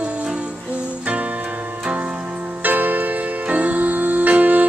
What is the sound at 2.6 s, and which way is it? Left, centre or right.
Music, right.